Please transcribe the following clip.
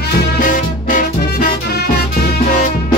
(no speech)